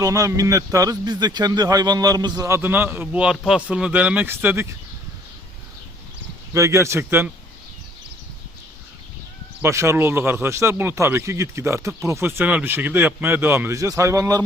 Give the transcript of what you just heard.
Ona minnettarız. Biz de kendi hayvanlarımız adına bu arpa hasılını denemek istedik. Ve gerçekten başarılı olduk arkadaşlar. Bunu tabii ki gitgide artık profesyonel bir şekilde yapmaya devam edeceğiz. Hayvanlarımız